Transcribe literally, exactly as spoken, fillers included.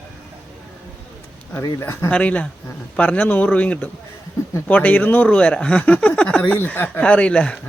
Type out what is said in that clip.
അറിയില്ല. അറിയില്ല. പറഞ്ഞ നൂറ് രൂപയും കിട്ടും. പോട്ടെ, ഇരുന്നൂറ് രൂപ തരാം. അറിയില്ല. അറിയില്ല.